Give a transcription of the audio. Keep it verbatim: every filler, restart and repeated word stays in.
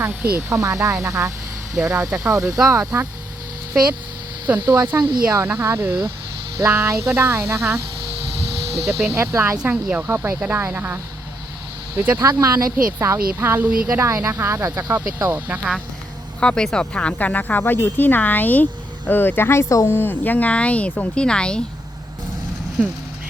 ทางเพจเข้ามาได้นะคะ เดี๋ยวเราจะเข้าหรือก็ทัก เฟซส่วนตัวช่างเอียวนะคะ หรือ ไลน์ก็ได้นะคะ หรือจะเป็น add ไลน์ช่างเอี่ยวเข้าไปก็ได้นะคะ หรือจะทักมาในเพจสาวเอพาลุยก็ได้นะคะ เราจะเข้าไปตอบนะคะ เข้าไปสอบถามกันนะคะ ว่าอยู่ที่ไหน เออจะให้ส่งยังไงส่งที่ไหน